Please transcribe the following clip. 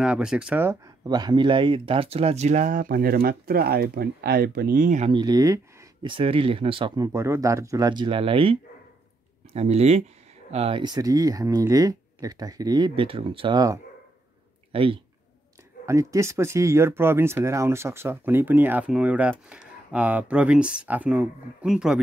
आवश्यक छ। अब हामीलाई दार्चुला जिल्ला भनेर मात्र आए पनि हामीले यसरी लेख्न सक्नु पर्यो। दार्चुला जिल्लालाई हामीले यसरी हामीले लेख्दाखेरि बेटर हुन्छ है। अनि त्यसपछि your province भनेर आउन सक्छ। कुनै पनि आफ्नो एउटा प्रोभिन्स, आफ्नो कुन प्रोभिन्स।